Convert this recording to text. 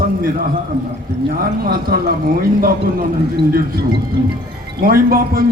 നിരാഹാരം നടത്തി. ഞാൻ മാത്രമല്ല, മോയിൻ ബാപ്പു എന്ന് പറഞ്ഞിട്ട് എന്റെ ഒരു സുഹൃത്തുണ്ട്. മോയിൻ ബാപ്പു.